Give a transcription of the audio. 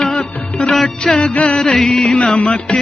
இரட்சகரை நமக்கே.